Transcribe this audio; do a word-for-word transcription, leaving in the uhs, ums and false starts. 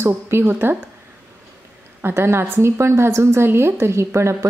सोपी होतात. आता नाचणी पण भाजून झाली आहे, तर ही पण आपण.